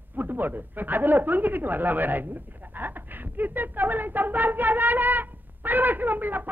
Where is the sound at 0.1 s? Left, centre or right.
Right.